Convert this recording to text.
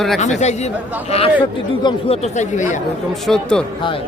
আমি চাইছি 68, 2 কম 74 চাইছি ভাইয়া। 2 কম 70। হ্যাঁ।